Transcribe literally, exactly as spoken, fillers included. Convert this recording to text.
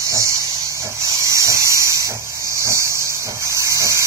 (no speech)